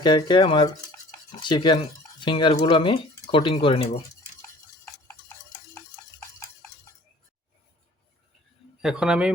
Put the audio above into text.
একে একে আমার চিকেন ফিঙ্গারগুলো আমি কোটিং করে নিব। এখন আমি